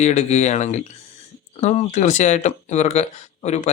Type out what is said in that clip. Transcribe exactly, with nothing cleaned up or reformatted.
എടുക്കുകയാണെങ്കിൽ തീർച്ചയായിട്ടും ഇവർക്ക് ഒരു.